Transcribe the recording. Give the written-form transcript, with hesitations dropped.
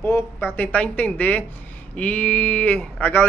Pouco para tentar entender e a galera.